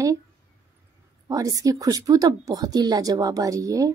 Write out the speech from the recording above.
और इसकी खुशबू तो बहुत ही लाजवाब आ रही है।